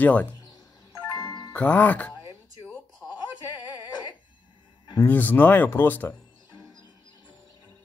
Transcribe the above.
Делать? Как? Не знаю просто.